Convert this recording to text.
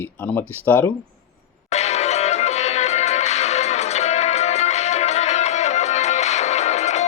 అనుమతిస్తారు.